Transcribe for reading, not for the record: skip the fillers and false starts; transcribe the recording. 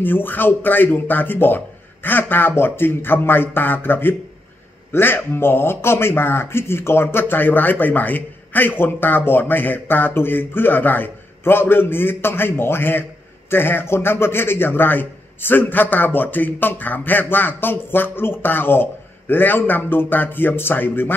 นิ้วเข้าใกล้ดวงตาที่บอด ถ้าตาบอดจริงทำไมตากระพริบ และหมอก็ไม่มาพิธีกรก็ใจร้ายไปไหม ให้คนตาบอดมาแหกตาตัวเองเพื่ออะไร เพราะเรื่องนี้ต้องให้หมอแหก จะแหกคนทั้งประเทศได้อย่างไร ซึ่งถ้าตาบอดจริงต้องถามแพทย์ว่าต้องควักลูกตาออก แล้วนำดวงตาเทียมใส่หรือไม่